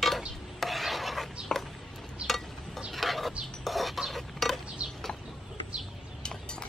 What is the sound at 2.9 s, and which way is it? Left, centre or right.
Bird, centre.